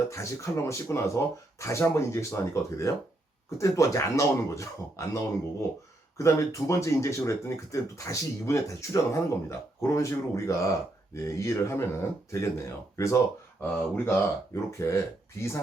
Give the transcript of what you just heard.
다시 칼럼을 씻고 나서 다시 한번 injection 하니까 어떻게 돼요? 그때 또 이제 안 나오는 거죠. 안 나오는 거고 그 다음에 두 번째 injection을 했더니 그때 또 다시 2분에 다시 출현을 하는 겁니다. 그런 식으로 우리가 이해를 하면은 되겠네요. 그래서 우리가 이렇게 비상